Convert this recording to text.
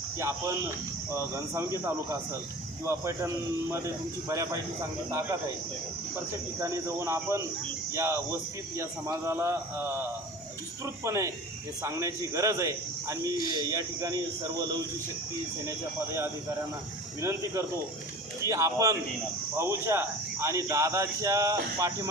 की आपण घनसावंगी तालुका असेल किंवा पैठणमध्ये तुमची बऱ्यापैकी चांगली ताकद आहे, प्रत्येक ठिकाणी जाऊन आपण या वस्तीत या समाजाला विस्तृतपणे हे सांगण्याची गरज आहे. आणि मी या ठिकाणी सर्व लहुजी शक्ती सेनेच्या पदाधिकाऱ्यांना विनंती करतो की आपण भाऊच्या आणि दादाच्या पाठीमागे.